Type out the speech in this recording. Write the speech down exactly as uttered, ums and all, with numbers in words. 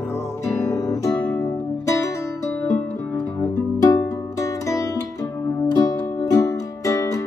Home.